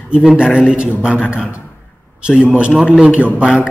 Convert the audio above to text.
even directly to your bank account. So you must not link your bank